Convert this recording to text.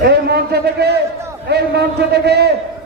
এই মঞ্চ থেকে।